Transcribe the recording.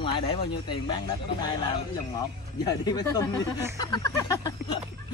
Ngoại để bao nhiêu tiền bán đất hôm nay làm cái vòng một, giờ đi với tung.